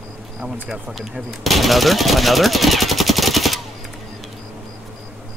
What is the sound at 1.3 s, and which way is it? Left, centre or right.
Speech, centre.